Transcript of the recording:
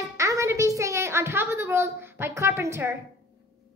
I'm going to be singing On Top of the World by Carpenter.